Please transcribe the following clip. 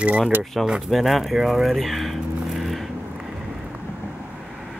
You wonder if someone's been out here already.